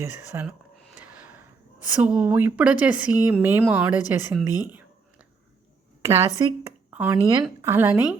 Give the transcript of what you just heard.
చేసేసాను. సో ఇప్పుడు వచ్చేసి మేము ఆర్డర్ చేసింది క్లాసిక్ ఆనియన్ అలానే.